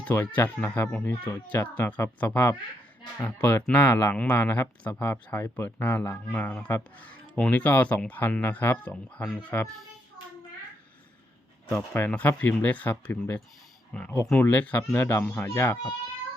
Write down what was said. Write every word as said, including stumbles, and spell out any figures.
สวยจัดนะครับองค์นี้สวยจัดนะครับ สภาพ เปิดหน้าหลังมานะครับ สภาพใช้เปิดหน้าหลังมานะครับ องค์นี้ก็เอาสองพันนะครับสองพันครับ ต่อไปนะครับ พิมพ์เล็กครับ พิมพ์เล็ก อกนุ่นเล็กครับ เนื้อดำหายากครับ